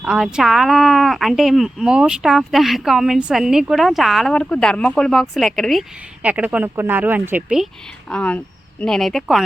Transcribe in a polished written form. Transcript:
చాలా అంటే most of the comments అన్నీ కూడా చాలా వరకు థర్మాకోల్ బాక్సులు ఎక్కడివి, ఎక్కడ కొనుక్కున్నారు అని చెప్పి. నేనైతే.